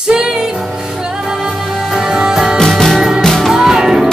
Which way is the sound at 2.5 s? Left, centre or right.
Centre.